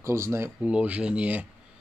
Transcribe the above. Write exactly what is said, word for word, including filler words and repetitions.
Klzné uloženie.